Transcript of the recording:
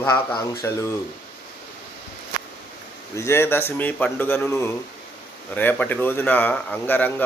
శుభాకాంక్షలు. విజయదశమి పండుగను రేపటి రోజున అంగరంగ.